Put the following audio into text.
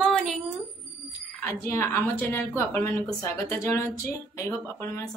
Morning. ଆଜି ଆମ ଚ୍ୟାନେଲକୁ ଆପଣମାନଙ୍କୁ ସ୍ୱାଗତ ଜଣାଉଛି। I Hope ଆପଣମାନେ।